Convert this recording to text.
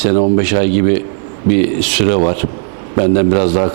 Sene 15 ay gibi bir süre var. Benden biraz daha